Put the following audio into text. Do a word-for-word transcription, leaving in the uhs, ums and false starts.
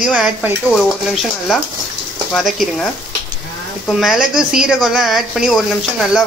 இதையும் ஆட் பண்ணிவிட்டு ஒரு ஒரு நிமிஷம் நல்லா வதக்கிடுங்க. இப்போ மிளகு சீரகம்லாம் ஆட் பண்ணி ஒரு நிமிஷம் நல்லா.